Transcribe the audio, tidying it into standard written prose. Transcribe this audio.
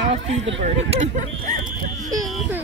I'll feed the bird.